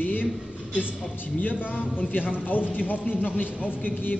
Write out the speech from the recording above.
Ist optimierbar und wir haben auch die Hoffnung noch nicht aufgegeben.